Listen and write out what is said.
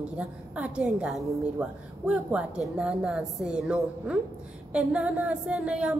Ate ng'anyumirwa. Weekwata ennaanansi eno, Ennaanansi eno ya.